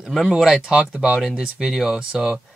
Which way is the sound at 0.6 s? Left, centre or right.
Centre.